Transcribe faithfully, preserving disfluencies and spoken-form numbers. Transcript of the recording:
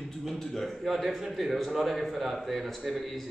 To win today. Yeah, definitely. There was a lot of effort out there, and it's never easy.